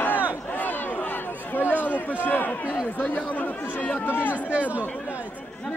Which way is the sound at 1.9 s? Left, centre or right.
Left.